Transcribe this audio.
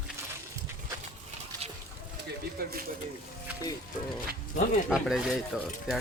તો આપણે જઈએ તો ત્યાં.